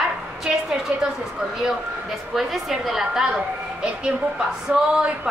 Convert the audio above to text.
Chester Cheeto se escondió después de ser delatado. El tiempo pasó y pasó.